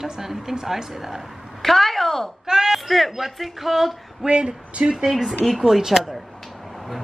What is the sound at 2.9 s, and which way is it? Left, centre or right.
A woman's voice, centre.